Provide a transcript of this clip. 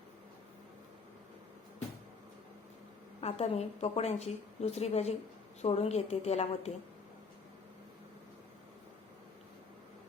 आता मी पकोड्यांची दुसरी भाजी सोडून घेते तेलामध्ये.